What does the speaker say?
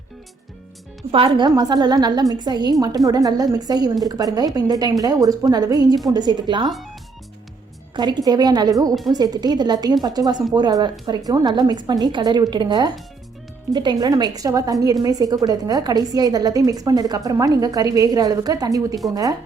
பாருங்கள், மசாலாலாம் நல்லா மிக்ஸ் ஆகி மட்டனோட நல்லா மிக்ஸ் ஆகி வந்திருக்கு பாருங்கள். இப்போ இந்த டைமில் ஒரு ஸ்பூன் அளவு இஞ்சி பூண்டு சேர்த்துக்கலாம். கறிக்கு தேவையான அளவு உப்பும் சேர்த்துட்டு இது எல்லாத்தையும் பச்சை வாசம் போகிற வரைக்கும் நல்லா மிக்ஸ் பண்ணி கிளறி விட்டுடுங்க. இந்த டைமில் நம்ம எக்ஸ்ட்ராவாக தண்ணி எதுவுமே சேர்க்கக்கூடாதுங்க. கடைசியாக இது எல்லாத்தையும் மிக்ஸ் பண்ணதுக்கப்புறமா நீங்கள் கறி வேகிற அளவுக்கு தண்ணி ஊற்றிக்கோங்க.